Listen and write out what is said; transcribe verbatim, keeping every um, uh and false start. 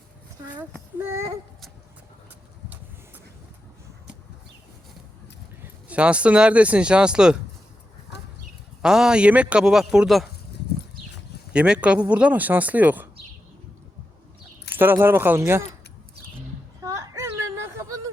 Şanslı. Şanslı neredesin şanslı? Aa, yemek kabı bak burada. Yemek kabı burada ama şanslı yok. Şu taraflara bakalım ya. Şanslı meme kabını.